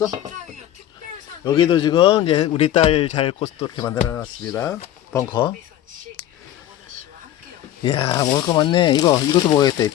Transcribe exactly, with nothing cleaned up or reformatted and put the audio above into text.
여기도 지금 이제 우리 딸 잘 곳도 이렇게 만들어 놨습니다. 벙커. 이야, 먹을 거 많네. 이거, 이것도 먹어야겠다.